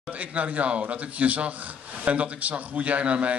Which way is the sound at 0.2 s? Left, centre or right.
Right.